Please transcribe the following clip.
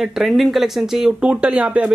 Trending collection चाहिए, वो total यहाँ पे।